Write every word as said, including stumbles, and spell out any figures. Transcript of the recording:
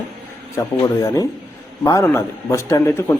చెప్పకూడదు కానీ బాగానే ఉన్నది బస్ స్టాండ్ అయితే కొంచెం.